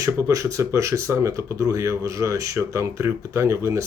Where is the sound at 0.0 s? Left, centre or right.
Right.